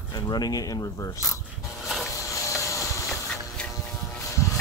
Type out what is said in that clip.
And running it in reverse.